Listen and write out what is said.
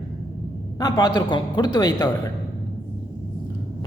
நான் பார்த்துருக்கோம், கொடுத்து வைத்தவர்கள்.